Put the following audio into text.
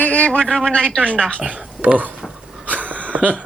ഈ ബെഡ്റൂമിൽ ലൈറ്റ് ഉണ്ടോ? ഓ.